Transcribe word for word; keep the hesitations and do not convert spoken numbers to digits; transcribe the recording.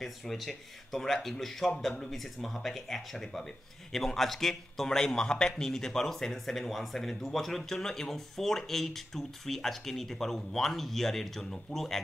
Test রয়েছে, তোমরা এগুলো সব ডাব্লিউবিসিএস মাহাপ্যাকে একসাথে পাবে। এবং আজকে তোমরা এই মাহাপ্যাক নিয়ে নিতে পারো seven seven one সেভেনে দু বছরের জন্য এবং four eight two three আজকে নিতে পারো ওয়ান ইয়ারের জন্য, পুরো এক।